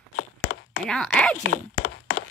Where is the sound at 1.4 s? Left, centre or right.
Left.